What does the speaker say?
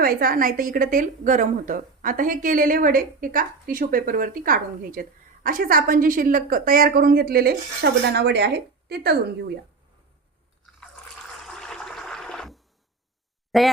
ठेवायचा, नाही तर इकडे तेल गरम होतं. आता हे केलेले वडे एका टिश्यू पेपरवरती काढून घ्यायचेत. असेच आपण जे शिल्लक तयार करून घेतलेले साबुदाणा वडे आहेत ते तळून घेऊया. तयार.